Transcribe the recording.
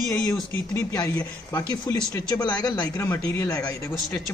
है ये उसकी, इतनी प्यारी है। बाकी फुल स्ट्रेचेबल आएगा, लाइक्रा मटेरियल आएगा। ये देखो स्ट्रेचेबल।